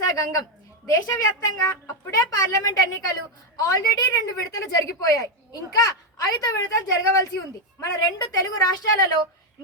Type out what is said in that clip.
గంగం. దేశవ్యాప్తంగా అప్పుడే పార్లమెంట్ ఎన్నికలు ఆల్రెడీ 2 విడతలు జరిగిపోయాయి. ఇంకా 5వ విడత జరగవలసి ఉంది. మన 2 తెలుగు రాష్ట్రాలలో.